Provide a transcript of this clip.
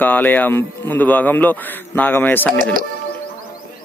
ఆలయ ముందు భాగంలో నాగమయ్య సన్నిధిలో.